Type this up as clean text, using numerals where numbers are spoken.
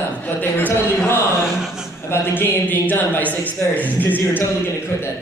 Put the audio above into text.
But they were totally wrong about the game being done by 6:30 because you were totally going to quit that.